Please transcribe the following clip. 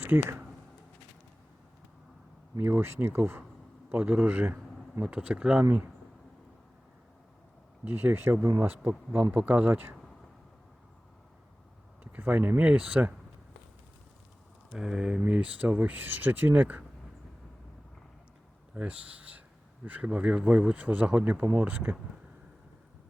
Wszystkich miłośników podróży motocyklami. Dzisiaj chciałbym Wam pokazać takie fajne miejsce. Miejscowość Szczecinek. To jest już chyba województwo zachodniopomorskie.